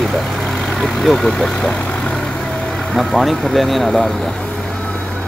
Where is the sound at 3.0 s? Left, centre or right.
Centre.